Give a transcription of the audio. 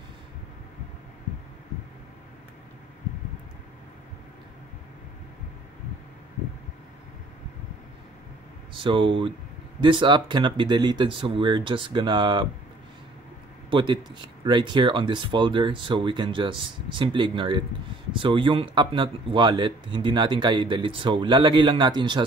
So this app cannot be deleted, so we're just gonna put it right here on this folder so we can just simply ignore it. So yung app na wallet, hindi natin kaya i-delete. So lalagay lang natin siya.